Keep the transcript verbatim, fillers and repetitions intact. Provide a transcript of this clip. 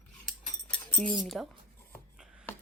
비비입니다.